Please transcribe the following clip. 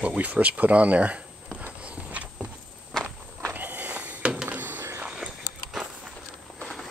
What we first put on there.